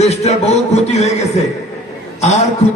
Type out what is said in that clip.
দেশটার বহু ক্ষতি হয়ে গেছে, আর।